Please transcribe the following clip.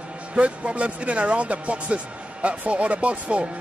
Great problems in and around the boxes for the box for.